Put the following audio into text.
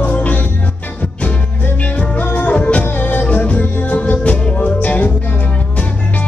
Then they're all back again before too long.